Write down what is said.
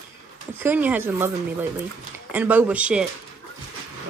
Acuna has been loving me lately. And Boba shit.